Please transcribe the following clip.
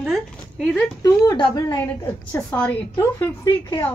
இது 299க்கு, சாரி, 250க்கு.